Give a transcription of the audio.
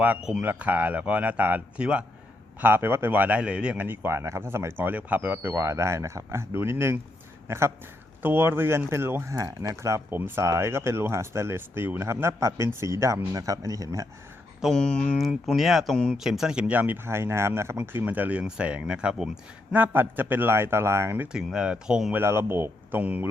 ว่าคุ้มราคาแล้วก็หน้าตาที่ว่า พาไปวัดไปวาได้เลยเรียกงั้นดีกว่านะครับ ถ้าสมัยก่อนเรียกพาไปวัดไปวาได้นะครับอ่ะดูนิดนึงนะครับ ตัวเรือนเป็นโลหะนะครับ ผมสายก็เป็นโลหะ stainless steel นะครับหน้าปัดเป็นสีดำนะครับ อันนี้เห็นไหมฮะ ตรงนี้ตรงเข็มสั้นเข็มยาวมีพรายน้ำนะครับกลางคืนมันจะเรืองแสงนะครับผมหน้าปัดจะเป็นลายตารางนึกถึงธงเวลาเราโบกตรง